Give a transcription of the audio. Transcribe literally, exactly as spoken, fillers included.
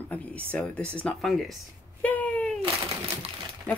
Of yeast. So this is not fungus. Yay! No.